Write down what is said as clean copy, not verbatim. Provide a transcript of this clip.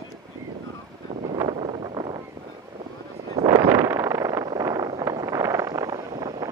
(no speech)